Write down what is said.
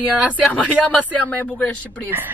As jam, jam as jam më e bukur e Shqipërisë.